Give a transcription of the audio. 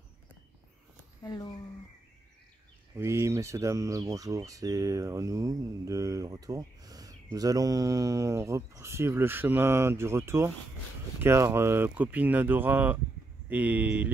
Hello. Oui, messieurs, dames, bonjour, c'est nous de retour. Nous allons repoursuivre le chemin du retour car copine Nadora et